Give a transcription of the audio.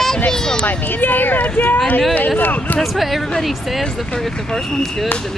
The next one might be a tear. I know, that's what everybody says. If the first one's good, the